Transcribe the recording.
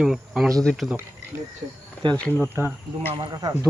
আমার যদি একটু দাও। তেল সিন্দুরটা। আমার কাছে।